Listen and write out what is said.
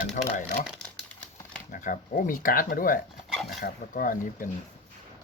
เท่าไหร่เนาะ นะครับ โอ้มีการ์ดมาด้วยนะครับ แล้วก็อันนี้เป็น